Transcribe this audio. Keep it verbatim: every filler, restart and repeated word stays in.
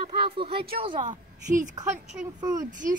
How powerful her jaws are. She's crunching through a juicy.